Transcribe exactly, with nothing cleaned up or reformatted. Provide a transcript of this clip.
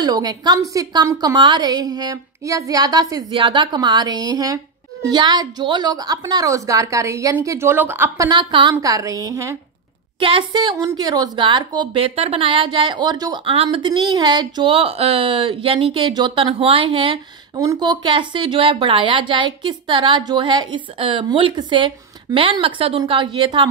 लोग हैं, कम से कम कमा रहे हैं या ज़्यादा से ज़्यादा कमा रहे हैं, या जो लोग अपना रोज़गार कर रहे हैं, यानी कि जो लोग अपना काम कर रहे हैं, कैसे उनके रोज़गार को बेहतर बनाया जाए और जो आमदनी है, जो यानी कि जो तनख्वाहें हैं, उनको कैसे जो है बढ़ाया जाए, किस तरह जो है इस मुल्क से। मेन मकसद उनका ये था।